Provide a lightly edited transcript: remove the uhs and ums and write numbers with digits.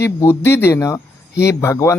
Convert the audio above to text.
बुद्धी देणं ही भगवंत.